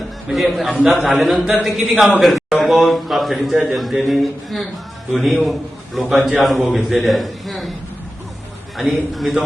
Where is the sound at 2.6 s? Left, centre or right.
Centre.